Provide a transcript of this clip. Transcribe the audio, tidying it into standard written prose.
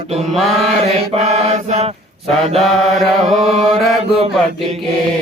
तुम्हारे पासा, सदा रहो रघुपति के।